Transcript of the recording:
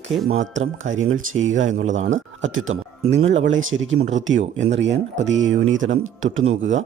മാത്രം കാര്യങ്ങൾ ചെയ്യുക എന്നുള്ളതാണ് അത്യുത്തമം. നിങ്ങൾ അവളെ ശരിക്കും ഉണർത്തിയോ എന്നറിയാൻ പതിയെ യോനീതടം തൊട്ടുനോക്കുക.